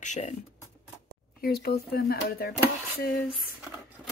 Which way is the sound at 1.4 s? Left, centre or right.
Left.